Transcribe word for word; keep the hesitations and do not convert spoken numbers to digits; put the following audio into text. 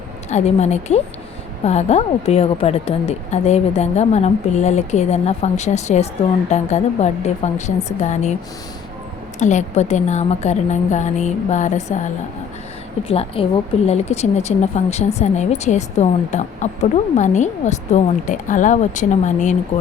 అది మనకి బాగా ఉపయోగపడుతుంది. అదేవిధంగా మనం పిల్లలకి ఏదన్నా ఫంక్షన్స్ చేస్తూ ఉంటాం కదా, బర్త్డే ఫంక్షన్స్ కానీ, లేకపోతే నామకరణం కానీ, బారసాల, ఇట్లా ఏవో పిల్లలకి చిన్న చిన్న ఫంక్షన్స్ అనేవి చేస్తూ ఉంటాం. అప్పుడు మనీ వస్తూ ఉంటాయి. అలా వచ్చిన మనీని కూడా.